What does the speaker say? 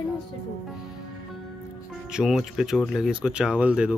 चोंच पे चोट लगी, इसको चावल दे दो।